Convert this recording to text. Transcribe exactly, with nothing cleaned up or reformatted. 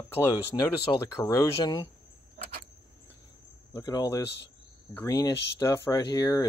Close. Notice all the corrosion. Look at all this greenish stuff right here.